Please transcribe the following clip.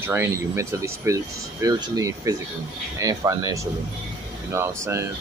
Draining you mentally, spiritually, and physically, and financially. You know what I'm saying?